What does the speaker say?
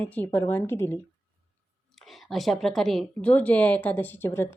परवानगी दिली. अशा प्रकारे जो जया एकादशीचे व्रत.